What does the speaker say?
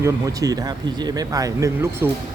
ยนต์หัวฉีดนะฮะ PGM-FI 1 ลูกสูบ